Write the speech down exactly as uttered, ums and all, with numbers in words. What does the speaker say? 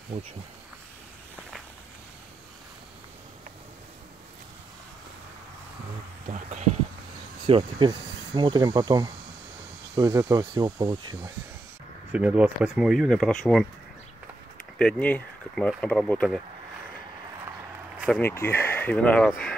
Очень. Вот так. Все, теперь смотрим потом, что из этого всего получилось. Сегодня двадцать восьмое июня, прошло пять дней, как мы обработали сорняки и виноград.